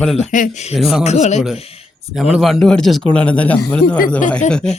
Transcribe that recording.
അമ്പലമല്ല, Perumangode school. നമ്മൾ പണ്ട് പഠിച്ച സ്കൂളാണ്, എന്നാലും അമ്പലം എന്ന് പറഞ്ഞത്.